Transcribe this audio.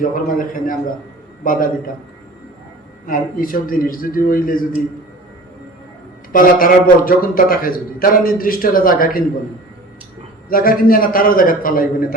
যখন মাঝে খেনে আমরা বাধা দিতাম। আর এইসব জিনিস যদি অইলে যদি পালা তারার বর্জ্য কুনটা থাকে, যদি তারা নির্দিষ্ট একটা জাগা কিনবো না, জাগা কিনে না তারার জাগাত ফালাইবো না।